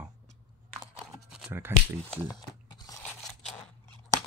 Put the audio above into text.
好，再来看这一只。